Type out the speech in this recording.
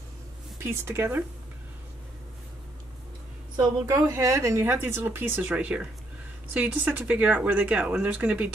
Piece together. So we'll go ahead, and you have these little pieces right here. So you just have to figure out where they go, and there's going to be